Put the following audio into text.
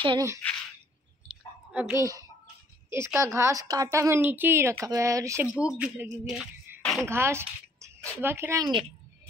चलें, अभी इसका घास काटा हुआ नीचे ही रखा हुआ है और इसे भूख भी लगी हुई है। घास सुबह खिलाएंगे।